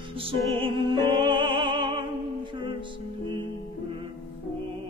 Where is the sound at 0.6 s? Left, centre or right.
Centre.